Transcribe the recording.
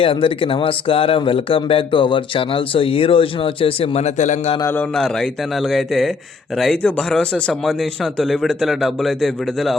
అందరికీ నమస్కారం. Welcome back to our channel. So ఈ రోజున వచ్చేసి మన తెలంగాణలో ఉన్న రైతన్నలుగా అయితే రైతు భరోసా సంబంధించిన తొలి విడతల డబ్బులు అయితే విడుదల.